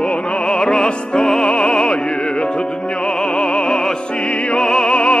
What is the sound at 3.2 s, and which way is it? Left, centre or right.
Opera, left.